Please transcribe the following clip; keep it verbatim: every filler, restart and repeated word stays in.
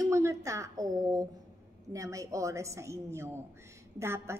Yung mga tao na may oras sa inyo, dapat.